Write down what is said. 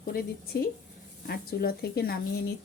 করে দিচ্ছি আর চুলা থেকে নামিয়ে নিচ্ছি।